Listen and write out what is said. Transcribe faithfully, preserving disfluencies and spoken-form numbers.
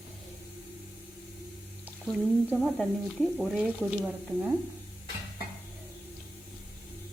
கொஞ்சமாக தண்ணி ஊற்றி ஒரே கொதி வரட்டுங்க.